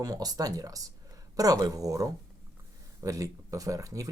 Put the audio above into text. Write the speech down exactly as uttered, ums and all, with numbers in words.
Останній раз. Правий вгору, верхній.